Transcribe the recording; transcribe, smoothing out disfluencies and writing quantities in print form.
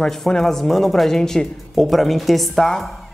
Smartphone, elas mandam pra gente ou pra mim testar.